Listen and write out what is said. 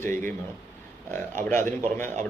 ചെയ്യുകയും വേണം. അവിടെ അതിനും പുറമെ അവിടെ.